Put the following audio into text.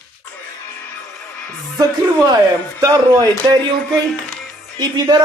Закрываем второй тарелкой. И пидорас.